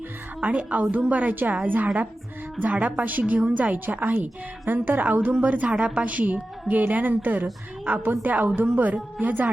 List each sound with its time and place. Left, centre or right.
0.4 s a woman's voice: right